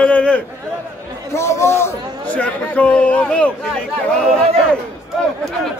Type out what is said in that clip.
Kovo! Köper Kovo!